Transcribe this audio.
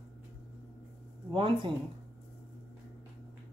Wanting.